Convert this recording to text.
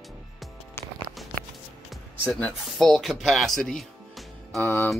Sitting at full capacity.